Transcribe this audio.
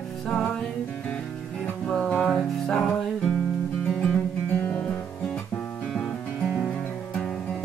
Lifetime, give you my lifetime.